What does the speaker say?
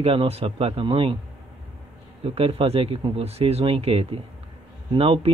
Ligar nossa placa-mãe, eu quero fazer aqui com vocês uma enquete. Na opinião